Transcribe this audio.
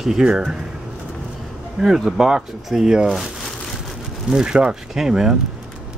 Here. Here's the box that the new shocks came in.